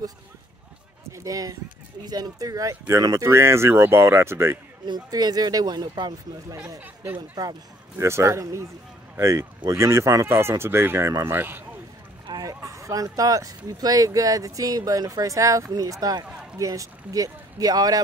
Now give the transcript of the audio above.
And then you said number 3, right? Yeah, number 3 and 0 balled out today. Number 3 and 0, they wasn't no problem from us like that. They wasn't a problem. Yes, sir. Them easy. Hey, well, give me your final thoughts on today's game, Mike. All right, final thoughts. We played good as a team, but in the first half, we need to start get all that.